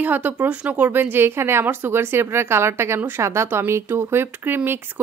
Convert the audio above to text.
হয়তো প্রশ্ন করবেন যে এখানে আমার সুগার সিরাপটার কালারটা কেন সাদা, তো আমি একটু whipped cream mix.